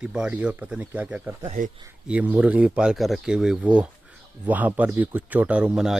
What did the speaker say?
बाड़ी और पता नहीं क्या क्या करता है। ये मुर्गी भी पाल कर रखे हुए, वो वहाँ पर भी कुछ छोटा रूम बना।